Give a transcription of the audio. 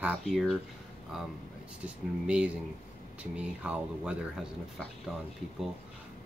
Happier. It's just amazing to me how the weather has an effect on people.